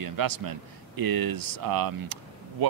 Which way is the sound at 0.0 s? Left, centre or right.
Right.